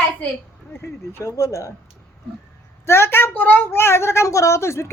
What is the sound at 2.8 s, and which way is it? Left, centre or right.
A woman's voice, left.